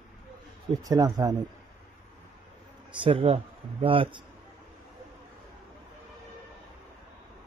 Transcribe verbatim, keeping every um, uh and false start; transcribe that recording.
في كلام ثاني، سرة، كبات.